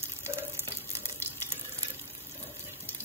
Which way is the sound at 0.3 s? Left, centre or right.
Centre.